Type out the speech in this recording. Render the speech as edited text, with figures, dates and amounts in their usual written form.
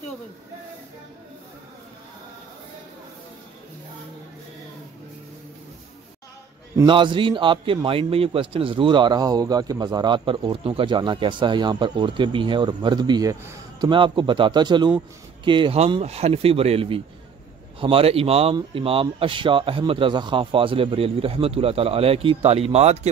नाज़रीन, आपके माइंड में ये क्वेश्चन ज़रूर आ रहा होगा कि मज़ारात पर औरतों का जाना कैसा है, यहाँ पर औरतें भी हैं और मर्द भी हैं। तो मैं आपको बताता चलूँ कि हम हनफी बरेलवी, हमारे इमाम इमाम अशाह अहमद रज़ा ख़ां फ़ाज़िल बरेलवी रहमतुल्लाह ताला अलैह की तालीमात के।